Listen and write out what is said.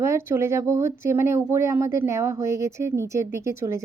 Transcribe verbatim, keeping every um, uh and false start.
এবার চলে যাব হচ্ছে, মানে উপরে আমাদের নেওয়া হয়ে গেছে, নিচের দিকে চলে।